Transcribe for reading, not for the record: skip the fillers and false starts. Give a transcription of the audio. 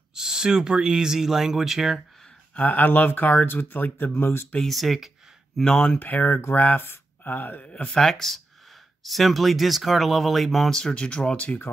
Super easy language here. I love cards with like the most basic non-paragraph effects. Simply discard a level 8 monster to draw 2 cards.